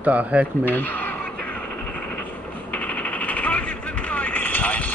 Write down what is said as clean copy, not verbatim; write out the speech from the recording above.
The heck, man?